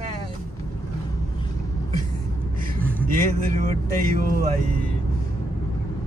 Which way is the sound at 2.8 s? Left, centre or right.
Centre.